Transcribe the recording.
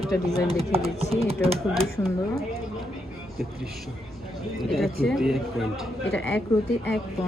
একটা ডিজাইন দেখিয়ে দিচ্ছি, এটাও খুবই সুন্দর। 3300। এটা এক রতি 1 পয়েন্ট। এটা 1 রতি 1।